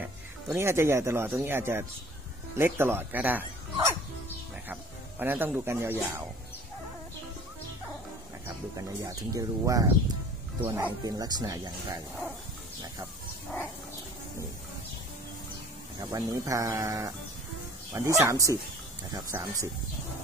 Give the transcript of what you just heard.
ตัวนี้อาจจะใหญ่ตลอดตัวนี้อาจจะ เล็กตลอดก็ได้ นะครับเพราะนั้นต้องดูกันยาวๆ นะครับดูกันยาวๆถึงจะรู้ว่า ตัวไหนเป็นลักษณะอย่างไร นะครับ นี่ นะครับวันนี้พา วันที่30นะครับ30